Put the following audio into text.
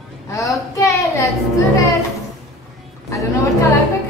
Okay, let's do this. I don't know what color I pick.